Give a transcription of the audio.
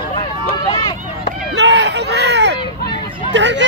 No, over here!